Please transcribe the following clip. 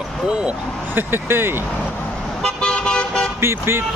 Å, hei. Pip, pip.